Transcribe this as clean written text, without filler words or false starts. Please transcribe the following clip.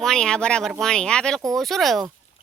પાણી, હા બરાબર પાણી. હા, પેલો કૂવો શું રહ્યો?